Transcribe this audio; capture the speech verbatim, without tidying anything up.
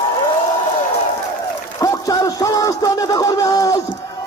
খোকসার সমস্ত নেতাকর্মী আজ।